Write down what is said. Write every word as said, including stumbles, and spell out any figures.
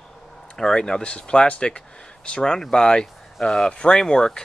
All right, now this is plastic surrounded by uh, framework.